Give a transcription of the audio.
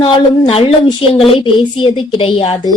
நாளும் நல்ல விஷயங்களை பேசியது கிடையாது.